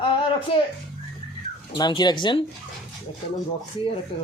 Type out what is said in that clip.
Roxie. নাম কি রাখছেন? একটা নাম রক্সি আর একটা।